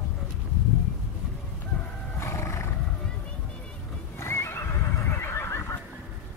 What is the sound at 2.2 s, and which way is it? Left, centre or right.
Roar, left.